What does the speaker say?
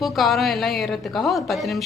உப்பு காரம் எல்லாம் ஏறுறதுக்காக ஒரு 10 நிமிஷம்.